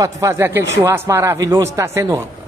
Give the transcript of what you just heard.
Pra tu fazer aquele churrasco maravilhoso que tá sendo.